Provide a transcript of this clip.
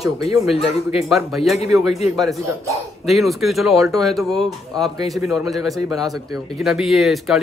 हो गई है वो मिल जाएगी, क्योंकि एक बार भैया की भी हो गई थी, एक बार ऐसी का, लेकिन उसके तो चलो ऑल्टो है तो वो आप कहीं से भी नॉर्मल जगह से ही बना सकते हो। लेकिन अभी ये इस गाड़ी।